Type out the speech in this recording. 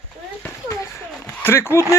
Трикутний.